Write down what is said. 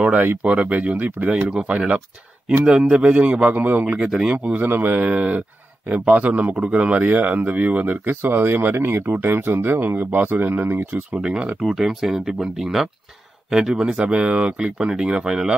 Load ஆகி போகிற page வந்து இப்படி தான் இருக்கும். ஃபைனலாக இந்த பேஜை நீங்கள் பார்க்கும்போது உங்களுக்கே தெரியும், புதுசாக நம்ம பாஸ்வேர்டு நம்ம கொடுக்குற மாதிரியே அந்த வியூ வந்துருக்கு. ஸோ அதே மாதிரி நீங்கள் 2 டைம்ஸ் வந்து உங்கள் பாஸ்வேர்டு என்ன நீங்கள் சூஸ் பண்ணுறீங்களோ அதை 2 டைம்ஸ் என்ட்ரி பண்ணிட்டீங்கன்னா, என்ட்ரி பண்ணி கிளிக் பண்ணிட்டீங்கன்னா ஃபைனலாக.